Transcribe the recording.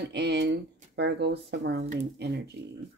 In Virgo surrounding energy.